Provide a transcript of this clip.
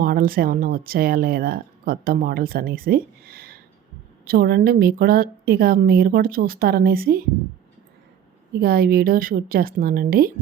Models ఏమన్నా వచ్చాయా లేదా, కొత్త మోడల్స్ అనేసి చూడండి. మీకు కూడా ఇక మీరు కూడా చూస్తారనేసి ఇక ఈ వీడియో షూట్ చేస్తున్నానండి.